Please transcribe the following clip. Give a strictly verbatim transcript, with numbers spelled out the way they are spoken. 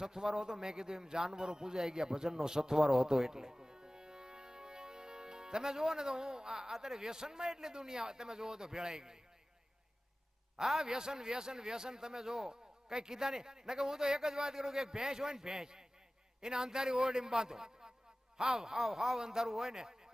સથવારો હતો. મેં કીધું એમ જાનવરો પૂજાઈ ગયા, ભજનનો સથવારો હતો એટલે. તમે જુઓ ને તો હું અત્યારે વ્યસનમાં એટલી દુનિયા તમે જુઓ તો ભેળાઈ ગઈ. હા, વ્યસન વ્યસન વ્યસન. તમે જુઓ કઈ કીધા નહીં. નકર હું તો એક જ વાત કરું કે એક ભેંસ હોય ને ભેંસ, એને અંધારી ઓરડીમાં બાંધો, હાવ હાવ હાવ અંધારું હોય ને.